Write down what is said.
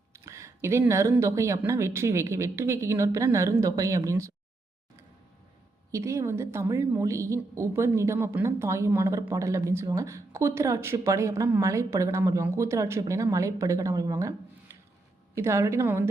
இதே நறுந்தொகை அப்படின்னா வெற்றி வேக்கை. வெற்றி வேக்கைக்கு இன்னொரு பேர் நறுந்தொகை அப்படின்னு. இதே வந்து தமிழ் மொழியின் உபநிடம் அப்படின்னா தாயுமானவர் பாடல் அப்படின்னு சொல்லுவாங்க. கூத்தராட்சி படை அப்படின்னா மலைப்படுகடாம் அப்படிவாங்க. கூத்தராட்சி அப்படின்னா மலைப்படுகடாம் அப்படிவாங்க. இது ஆல்ரெடி நம்ம வந்து